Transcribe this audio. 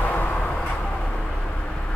(no speech)